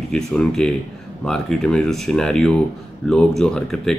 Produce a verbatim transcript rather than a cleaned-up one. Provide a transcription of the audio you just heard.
की सुन के, मार्केट में जो सिनेरियो, लोग जो हरकतें।